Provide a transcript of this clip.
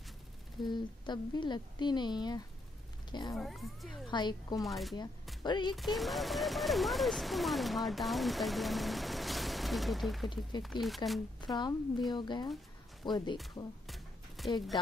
तब भी लगती नहीं है, क्या होगा। हाँ एक को मार दिया और एक ही मारो मारो मारो मारो इसको मारो। हाँ डाउन कर दिया मैंने। ठीक है ठीक है ठीक है, किल कंफर्म भी हो गया। वो देखो एक।